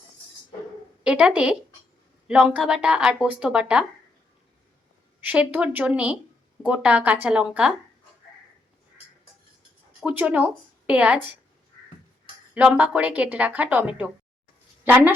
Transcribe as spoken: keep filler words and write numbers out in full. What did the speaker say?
এটাতে লঙ্কা বাটা আর পোস্ত বাটা, সেদ্ধর জন্যে গোটা কাঁচা লঙ্কা, কুচনো পেঁয়াজ, লম্বা করে কেটে রাখা টমেটো। রান্না।